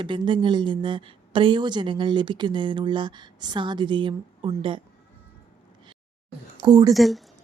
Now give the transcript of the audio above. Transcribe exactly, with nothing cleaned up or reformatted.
ബന്ധങ്ങളിൽ നിന്ന് പ്രയോജനങ്ങൾ ലഭിക്കുന്നതിനുള്ള സാധ്യതയും ഉണ്ട്. കൂടുതൽ.